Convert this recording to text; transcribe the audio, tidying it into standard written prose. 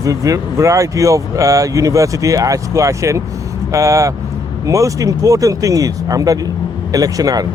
Variety of university আজকে আসেন। Most important thing is আমরা ইলেকশন আর।